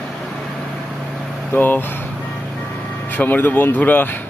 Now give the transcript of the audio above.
তো সম্মানিত বন্ধুরা,